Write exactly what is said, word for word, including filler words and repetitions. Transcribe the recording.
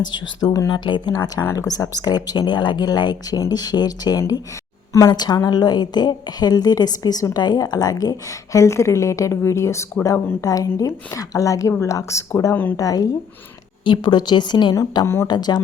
చూస్తూ ఉన్నట్లయితే నా ఛానల్కు సబ్స్క్రైబ్ చేయండి, అలాగే లైక్ చేయండి, షేర్ చేయండి. మన ఛానల్లో అయితే హెల్తీ రెసిపీస్ ఉంటాయి, అలాగే health related videos కూడా ఉంటాయండి, అలాగే వ్లాగ్స్ కూడా ఉంటాయి. ఇప్పుడు వచ్చేసి నేను టమోటా జామ్.